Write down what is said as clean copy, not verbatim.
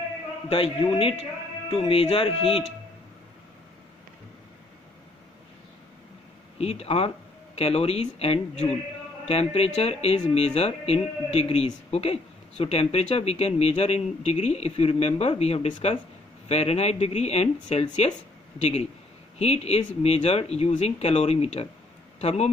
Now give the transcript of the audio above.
The unit to measure heat are calories and joule. Temperature is measured in degrees. Okay, so temperature we can measure in degree. If you remember, we have discussed Fahrenheit degree and Celsius degree. Heat is measured using calorimeter. Thermometer.